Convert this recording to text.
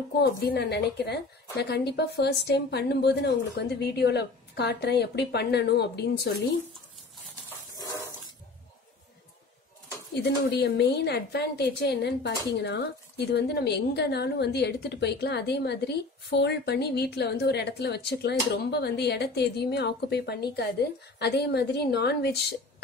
இருக்கும் அப்படின்னு நான் நினைக்கிறேன். நான் கண்டிப்பாக ஃபர்ஸ்ட் டைம் பண்ணும்போது நான் உங்களுக்கு வந்து வீடியோவில் காட்டுறேன் எப்படி பண்ணணும் அப்படின்னு சொல்லி. இதனுடைய மெயின் அட்வான்டேஜ் என்னன்னு பார்த்தீங்கன்னா, இது வந்து நம்ம எங்கனாலும் வந்து எடுத்துட்டு போய்க்கலாம். அதே மாதிரி ஃபோல்ட் பண்ணி வீட்டில் வந்து ஒரு இடத்துல வச்சுக்கலாம். இது ரொம்ப வந்து இடத்த எதையுமே ஆக்குபை பண்ணிக்காது. அதே மாதிரி நான்வெஜ்